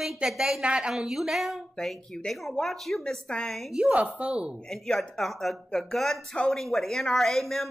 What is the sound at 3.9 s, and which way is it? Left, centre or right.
Speech, right.